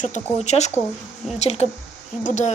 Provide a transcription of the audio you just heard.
Такого тяжкого, тільки буде.